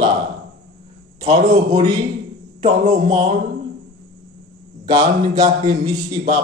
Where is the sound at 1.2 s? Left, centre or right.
Right.